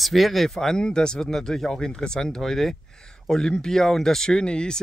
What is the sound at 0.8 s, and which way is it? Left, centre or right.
Speech, left.